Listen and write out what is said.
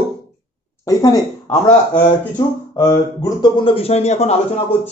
এইখানে আমরা কিছু গুরুত্বপূর্ণ বিষয় নিয়ে এখন আলোচনা করছি।